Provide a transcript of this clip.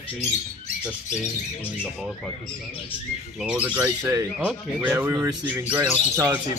Feel the staying in Lahore, Pakistan? Lahore's a great city. Okay. We were receiving great hospitality.